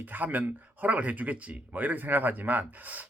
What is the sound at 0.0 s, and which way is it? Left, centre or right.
Speech, right.